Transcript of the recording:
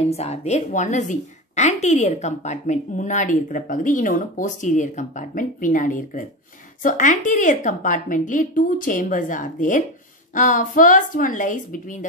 Are there. One is the anterior compartment, முன்னாடி இருக்கிற பகுதி, இன்னொன்று posterior compartment, பின்னாடி இருக்கிறது. So anterior compartmentலேயே two chambers are there. First one lies between the